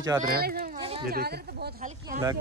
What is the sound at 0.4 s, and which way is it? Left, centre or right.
Speech, right.